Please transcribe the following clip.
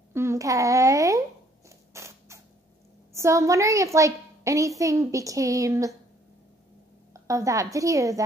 Okay. So I'm wondering if, like, anything became of that video.